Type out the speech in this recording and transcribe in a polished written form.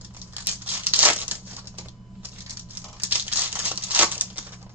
(no speech)